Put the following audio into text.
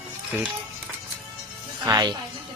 คือ ไข่